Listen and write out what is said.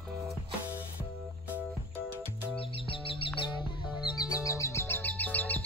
(no speech)